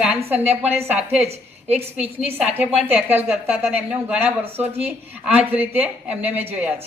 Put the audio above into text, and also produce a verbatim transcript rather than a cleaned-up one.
ગ્રાન્ડસનને પણ એ સાથે જ એક સ્પીચની સાથે પણ ટેકલ કરતા હતા અને એમને હું ઘણા વર્ષોથી આ જ રીતે એમને મેં જોયા છે.